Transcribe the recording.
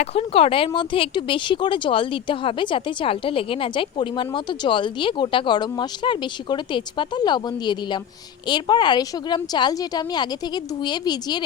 এখন কড়াইয়ের মধ্যে একটু বেশি করে জল দিতে হবে যাতে চালটা লেগে না যায়। পরিমাণ মতো জল দিয়ে গোটা গরম মশলা আর বেশি করে তেজপাতা লবণ দিয়ে দিলাম। এরপর 250 গ্রাম চাল যেটা আমি আগে থেকে ধুয়ে ভিজিয়ে